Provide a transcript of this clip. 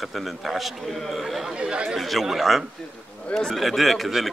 انتعشت بالجو العام، الأداء كذلك.